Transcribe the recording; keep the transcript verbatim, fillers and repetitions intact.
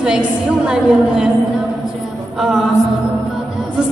Своих сил, наверное. А,